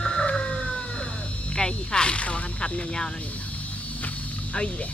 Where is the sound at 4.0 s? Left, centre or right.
Left.